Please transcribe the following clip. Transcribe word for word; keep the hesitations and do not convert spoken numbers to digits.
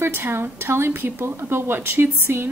Town telling people about what she had seen.